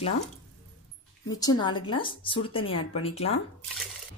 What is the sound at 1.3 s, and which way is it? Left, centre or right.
A woman's voice, centre.